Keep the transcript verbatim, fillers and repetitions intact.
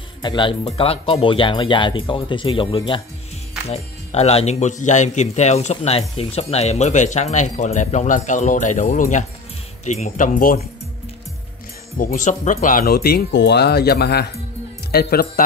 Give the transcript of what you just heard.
Hoặc là các bác có bộ dàn nó dài thì có thể sử dụng được nha. Đấy. Đây là những bộ dây em kèm theo con sub này, thì sub này mới về sáng nay, còn là đẹp long lanh, catalog đầy đủ luôn nha. Điện một trăm vôn. Một con sub rất là nổi tiếng của Yamaha ét vê tám.